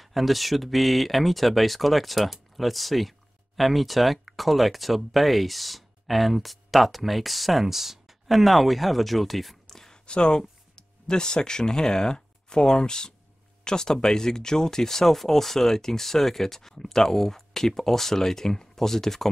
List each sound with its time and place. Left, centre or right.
0.0 s speech: centre
10.0 s speech: left